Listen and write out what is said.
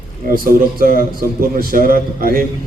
सौरभचा संपूर्ण शहरात आहे.